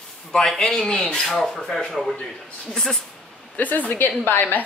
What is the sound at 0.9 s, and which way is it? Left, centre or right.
Speech, left.